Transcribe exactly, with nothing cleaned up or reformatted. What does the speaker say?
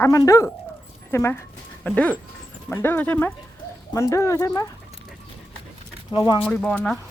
มันดื้อใช่ไหมมันดื้อ มันดื้อใช่ไหม มันดื้อใช่ไหม ระวังรีบอลนะ